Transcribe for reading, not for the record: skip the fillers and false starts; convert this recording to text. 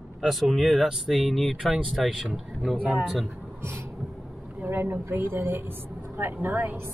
That's all new. That's the new train station in Northampton. Yeah. They renovated it. It's quite nice.